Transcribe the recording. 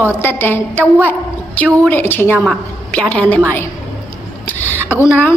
သက်တမ်းတဝက်ကျိုးတဲ့အချိန်ကျမှပြဋ္ဌာန်းသင့်ပါတယ်။အခု